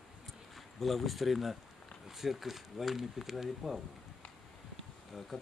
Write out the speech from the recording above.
Была выстроена церковь во имя Петра и Павла.